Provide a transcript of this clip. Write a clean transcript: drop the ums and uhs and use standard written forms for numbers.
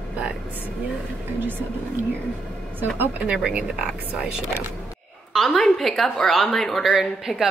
But yeah, I just have it in here. So, oh, and they're bringing the bags, so I should go. Online pickup or online order and pickup.